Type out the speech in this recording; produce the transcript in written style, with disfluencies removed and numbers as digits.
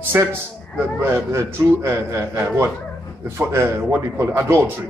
Except through what do you call it? Adultery.